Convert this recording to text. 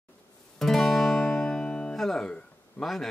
Hello, my name